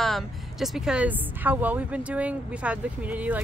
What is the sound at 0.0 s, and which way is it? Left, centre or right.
Speech, centre.